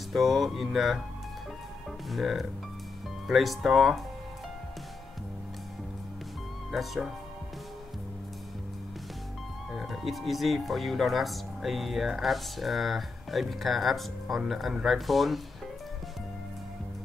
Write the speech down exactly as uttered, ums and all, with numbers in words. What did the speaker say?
Store in, uh, in uh, Play Store. That's all. Uh, it's easy for you download a uh, apps, uh, A P K apps on Android phone.